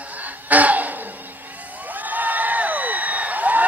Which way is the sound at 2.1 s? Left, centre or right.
Right.